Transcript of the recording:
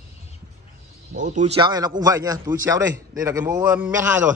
Mẫu túi chéo này nó cũng vậy nhá, túi chéo đây, đây là cái mẫu mét 2 rồi.